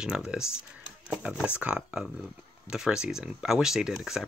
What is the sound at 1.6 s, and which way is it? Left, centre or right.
Speech, right.